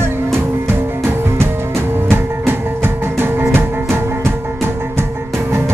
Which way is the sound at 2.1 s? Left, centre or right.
Right.